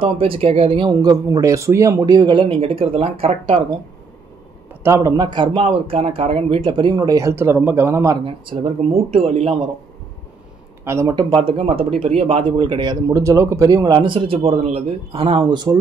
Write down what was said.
மற்றவன் பேச்சு கேட்காதீங்க. உங்களுடைய சுய முடிவுகளை நீங்கள் எடுக்கிறதெல்லாம் கரெக்டாக இருக்கும். 10ஆம் இடம்னா கர்மாவிற்கான காரகன். வீட்டில் பெரியவங்களுடைய ஹெல்த்தில் ரொம்ப கவனமாக இருங்க. சில பேருக்கு மூட்டு வலிலாம் வரும், அதை மட்டும் பார்த்துக்க. மற்றபடி பெரிய பாதிப்புகள் கிடையாது. முடிஞ்ச அளவுக்கு பெரியவங்களை அனுசரித்து போகிறது நல்லது. ஆனால் அவங்க